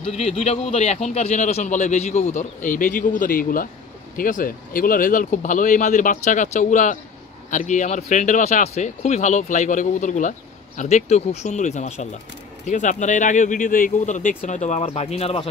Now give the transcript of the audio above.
দুইটা কবুতরই এখনকার জেনারেশন বলে বেজি কবুতর, এই বেজি কবুতর এইগুলা, ঠিক আছে। এগুলোর রেজাল্ট খুব ভালো। এই মাদির বাচ্চা কাচ্চা উড়া আর কি আমার ফ্রেন্ডের বাসায় আছে, খুবই ভালো ফ্লাই করে কবুতরগুলা, আর দেখতেও খুব সুন্দর হয়েছে মাশাআল্লাহ, ঠিক আছে। আপনারা এর আগেও ভিডিওতে এই কবুতর দেখছেন হয়তো বা, আমার ভাগিনার বাসায়।